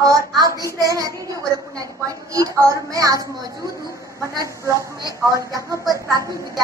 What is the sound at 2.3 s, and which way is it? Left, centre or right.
Speech, right.